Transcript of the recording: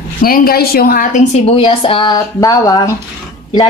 Ngayon guys, yung ating sibuyas at bawang,